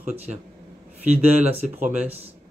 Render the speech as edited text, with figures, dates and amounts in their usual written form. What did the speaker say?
Entretien. Fidèle à ses promesses.